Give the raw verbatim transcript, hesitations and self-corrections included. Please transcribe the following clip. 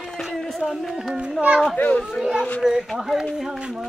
बिर्सनुहुन्न। आहै।